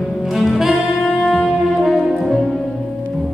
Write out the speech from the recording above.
(no speech)